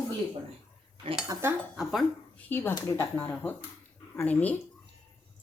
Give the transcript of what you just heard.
फुगली पण आहे. आणि आता आपण ही भाकरी टाकणार आहोत आणि मी.